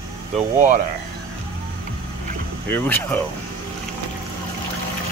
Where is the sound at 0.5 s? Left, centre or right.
Right.